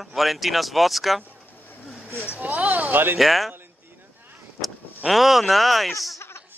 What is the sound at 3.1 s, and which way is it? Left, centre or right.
Speech, centre.